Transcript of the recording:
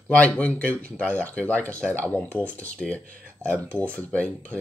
Right, we're in Goats and Daiako. Like I said, I want both to stay. Both has been